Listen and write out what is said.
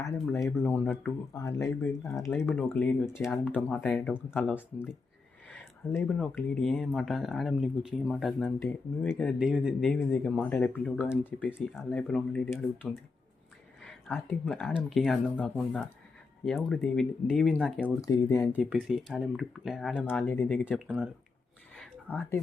Adam లైబ్రరీలో ఉన్నట్టు ఆ లైబ్రరీలో ఒక లేడీ వచ్చి ఆడమ్తో మాట్లాడేట ఒక కళ వస్తుంది. ఆ లైబ్రరీలో ఒక లేడీ ఏం మాట ఆడమ్ని గురించి ఏం మాట్లాడుతుందంటే, నువ్వే కదా దేవి దగ్గర మాట్లాడే పిల్లోడు అని చెప్పేసి ఆ లైబ్రరీలో ఉన్న లేడీ అడుగుతుంది. ఆ టైంలో ఆడమ్కి ఏం అర్థం కాకుండా ఎవరు దేవి, దేవి నాకు ఎవరు తెలియదే అని చెప్పేసి ఆడమ్ ఆ లేడీ దగ్గర చెప్తున్నారు. ఆ టైం.